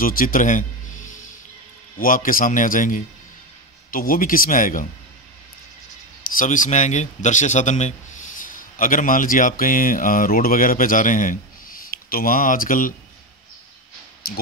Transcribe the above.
जो चित्र हैं वो आपके सामने आ जाएंगे, तो वो भी किस में आएगा? सब इसमें आएंगे, दृश्य साधन में। अगर मान लीजिए आप कहीं रोड वगैरह पे जा रहे हैं तो वहाँ आजकल।